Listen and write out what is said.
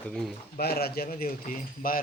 तुम्ही? बाहेर राज्यामध्ये होती, बाहेर.